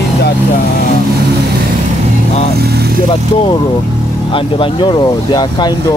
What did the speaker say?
That the Batoro and the Banyoro, they are kind